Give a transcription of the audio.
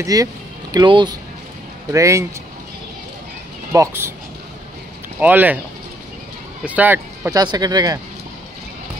Close range box all है। Start, 50 second रह गए।